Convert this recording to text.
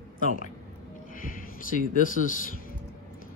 Oh my. See, this is.